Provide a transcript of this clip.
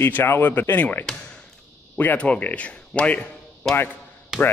each outlet. But anyway, we got 12 gauge, white, black, red.